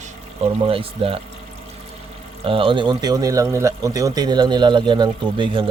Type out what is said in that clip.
Or mga isda. Unti-unti nilang nilalagyan ng tubig hanggang